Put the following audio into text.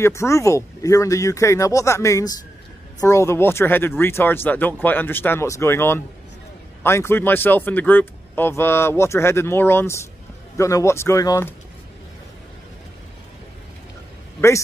Approval here in the UK. Now, what that means for all the water-headed retards that don't quite understand what's going on, I include myself in the group of water-headed morons, don't know what's going on. Basically,